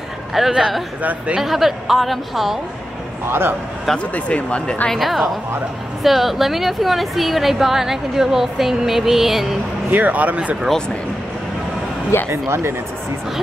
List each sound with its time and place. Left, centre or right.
0.5 s speech: centre
1.4 s a woman's voice: centre
3.3 s a man's voice: right
4.1 s speech: left
4.9 s a woman's voice: centre
9.8 s speech: right
12.3 s speech: right